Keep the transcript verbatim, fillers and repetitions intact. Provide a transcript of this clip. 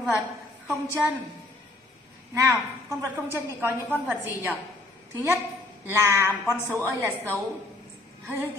Vật không chân. Nào, con vật không chân thì có những con vật gì nhỉ? Thứ nhất là con sấu ơi là sấu, hơi hơi.